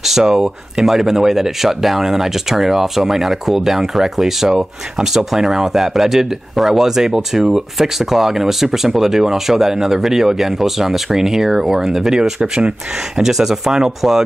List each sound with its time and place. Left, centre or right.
0.0 s speech: centre
13.2 s speech: centre